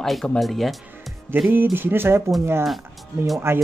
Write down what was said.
kembali ya. Jadi di sini saya punya MIUI.